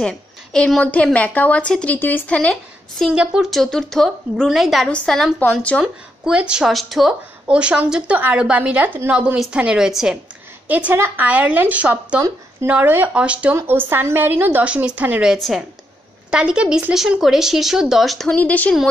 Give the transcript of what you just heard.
এর মধ্যে ম্যাকাও আছে তৃতীয় স্থানে, সিঙ্গাপুর চতুর্থ, ব্রুনাই দারুসালাম পঞ্চম, কুয়েত ষষ্ঠ ও সংযুক্ত আরব আমিরাত নবম স্থানে রয়েছে। এছাড়া আয়ারল্যান্ড সপ্তম, নরওয়ে অষ্টম ও সান ম্যারিনো দশম স্থানে রয়েছে। তালিকা বিশ্লেষণ করে শীর্ষ 10 ধনী দেশের।